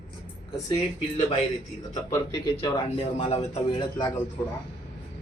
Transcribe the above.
कसे पिल्ल बाहेर येतील. आता प्रत्येक याच्यावर अंड्यावर मला आता वेळच लागल थोडा.